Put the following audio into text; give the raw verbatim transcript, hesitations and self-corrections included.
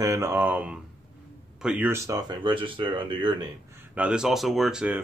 Can um, put your stuff and register under your name. Now this also works if